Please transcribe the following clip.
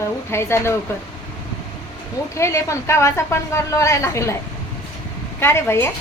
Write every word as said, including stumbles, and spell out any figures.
उठायचा लवकर. उठेले पण कावाचा पण लोळायला लागलाय. का रे भैया?